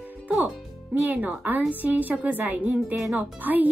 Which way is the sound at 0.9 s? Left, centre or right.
Right.